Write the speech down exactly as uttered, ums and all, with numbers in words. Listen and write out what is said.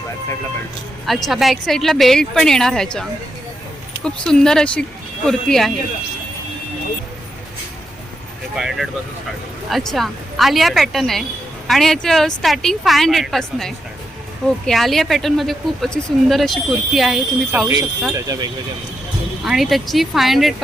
Back साईडला belt. अच्छा, back साईडला बेल्ट पण येणार ह्याच्या. खूप सुंदर अशी कुर्ती आहे. हे फाय हंड्रेड पासून स्टार्ट. अच्छा, आलिया पॅटर्न आहे आणि याचं स्टार्टिंग फाय हंड्रेडपासून आहे. ओके, आलिया पॅटर्नमध्ये खूप अशी सुंदर अशी कुर्ती आहे, तुम्ही पाहू शकता. त्याच्या वेगवेगळ्या. आणि त्याची फाय हंड्रेड.